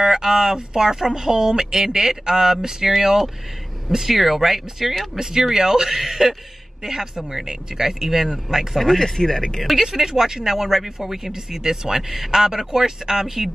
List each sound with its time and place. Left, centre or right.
0.1 s a woman's voice: centre
5.3 s speech: centre
8.7 s speech: centre; by 9.6 s left
9.8 s a woman's voice: centre